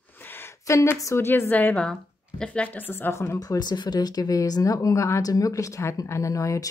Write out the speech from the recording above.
Finde zu dir selber. Ja, vielleicht ist es auch ein Impuls hier für dich gewesen, ne? Ungeahnte Möglichkeiten, eine neue Tür.